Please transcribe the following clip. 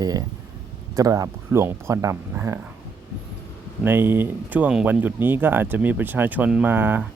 กราบหลวงพ่อดำนะฮะ ในช่วงวันหยุดนี้ก็อาจจะมีประชาชนมา